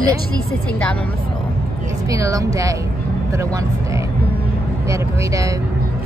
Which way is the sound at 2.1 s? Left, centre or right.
Centre.